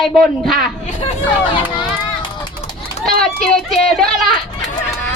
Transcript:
บุญค่ะ ต่อเจเจด้วยล่ะ